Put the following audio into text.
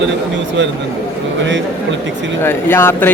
News വരുന്നുണ്ട് ഒരു പൊളിറ്റിക്സിൽ. യാത്ര.